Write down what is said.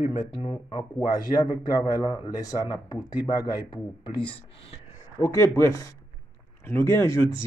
Pèmèt nou ankouraje avèk travay lan, lè sa n ap pote bagay pou ou plis. Ok, brèf, nou genyen jodi.